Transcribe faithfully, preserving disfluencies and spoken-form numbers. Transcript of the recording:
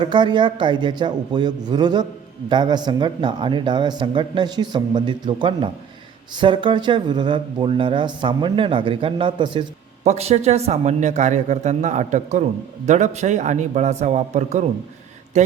सरकार या कायद्याचा उपयोग विरोधक, डाव्या संघटना आणि डाव्या संघटनांशी संबंधित लोकांना, सरकारच्या विरोधात बोलणाऱ्या सामान्य नागरिकांना तसेच पक्षाच्या सामान्य कार्यकर्त्यांना अटक करून दडपशाही आणि बळाचा वापर करून.